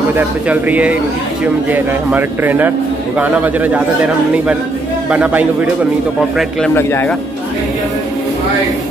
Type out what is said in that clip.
उधर पे चल रही है इनकी जिम, ये रहे हमारे ट्रेनर। गाना बज रहा है, ज़्यादा देर हम नहीं बना पाएंगे वीडियो को, नहीं तो कॉपीराइट क्लेम लग जाएगा।